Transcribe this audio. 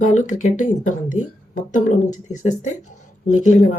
Cricket ఇంతమంది, మొత్తంలో నుంచి తీసేస్తే మిగిలిన.